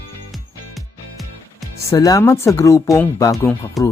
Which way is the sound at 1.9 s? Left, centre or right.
Centre.